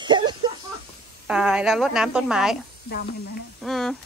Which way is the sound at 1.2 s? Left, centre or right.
Centre.